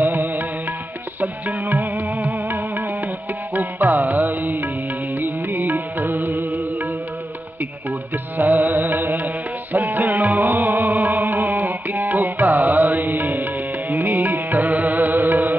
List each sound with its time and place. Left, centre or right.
0.0 s music: right
8.4 s music: right